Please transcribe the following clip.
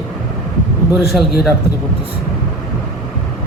বরিশাল গিয়ে ডাক্তারি পড়তেছে।